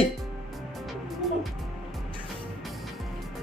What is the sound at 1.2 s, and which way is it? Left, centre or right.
Music, centre.